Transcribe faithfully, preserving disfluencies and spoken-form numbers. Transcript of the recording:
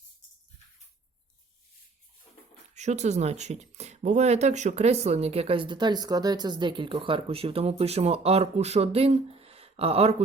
Що це значить? Буває так, що кресленик, якась деталь складається з декількох аркушів, тому пишемо аркуш один, а аркуш